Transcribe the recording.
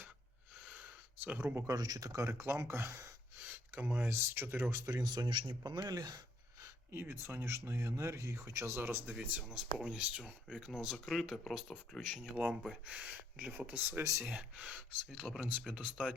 Це, грубо кажучи, така рекламка, яка має з чотирьох сторін сонячні панелі і від сонячної енергії. Хоча зараз, дивіться, у нас повністю вікно закрите, просто включені лампи для фотосесії. Світла, в принципі, достатньо.